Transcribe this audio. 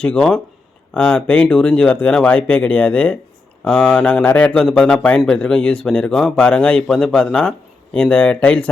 Paint உறிஞ்சி வரதுக்கான வாய்ப்பே கிடையாது. நாங்கள் நிறைய இடத்துல வந்து பார்த்தீங்கன்னா பயன்படுத்தியிருக்கோம், யூஸ் பண்ணியிருக்கோம். பாருங்கள், இப்போ வந்து பார்த்தீங்கன்னா இந்த டைல்ஸ்.